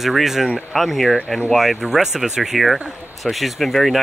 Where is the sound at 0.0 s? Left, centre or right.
Centre.